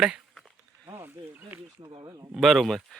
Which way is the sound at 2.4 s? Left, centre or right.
Centre.